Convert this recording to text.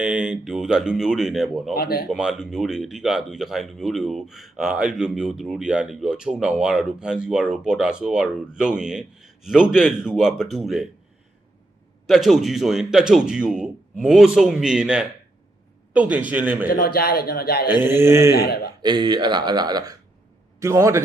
င်ဒီဥစားလူမျိုးတွေနဲ့ပေါ့နော် ဟုတ်တယ် အခုဗမာလူမျိုးတွေအဓိကသူရခိုင်လူမျိုးတွေကိုအဲ့ဒီလိုမျိုးသူတို့တွေကနေပြီးတော့ချုပ်နှောင်သွားတာတို့ဖမ်းဆီးသွားတာတို့ပေါ်တာဆွဲသွားတာတို့လုပ်ရင်လုပ်တဲ့လူကဘယ်သူလဲတပ်ချုပ်ကြီးဆိုရင်တပ်ချုပ်ကြီးကိုမိုးစုံမြေနဲ့သုတ်သင်ရှင်းလင်းမယ် ကျွန်တော်ကြားတယ်ကျွန်တော်ကြားတယ် အေး ကျွန်တော်ကြားတယ်ဗျ။ အေးအဲ့ဒါဒီကောင်က။